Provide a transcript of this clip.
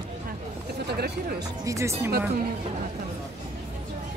Ты фотографируешь? Видео снимаю. Потом.